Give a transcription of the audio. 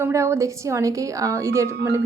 তোমরাও দেখছি অনেকেই ঈদের মানে।